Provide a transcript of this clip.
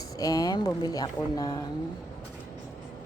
SM, bumili ako ng